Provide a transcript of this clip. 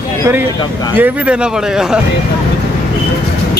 फिर ये भी देना पड़ेगा।